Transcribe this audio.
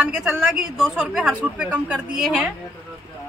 मान के चलना कि 200 रुपये हर सूट पे कम कर दिए हैं।